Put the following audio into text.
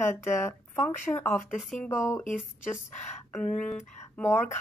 The function of the symbol is just more.